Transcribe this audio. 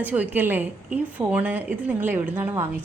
ചോദിക്കല്ലേ, ഈ ഫോണ് ഇത് നിങ്ങൾ എവിടെ നിന്നാണ് വാങ്ങിച്ചത്?